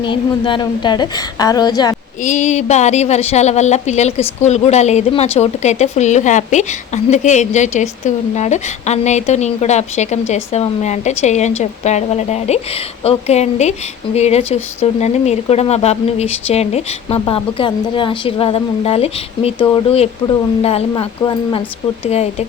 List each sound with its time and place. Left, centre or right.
0.0 s a woman's voice: centre
2.2 s a woman's voice: left